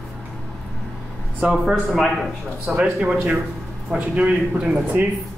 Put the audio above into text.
So first the microetch. So basically what you do, you put in the teeth.